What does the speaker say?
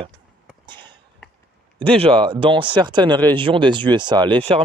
Déjà, dans certaines régions des USA, les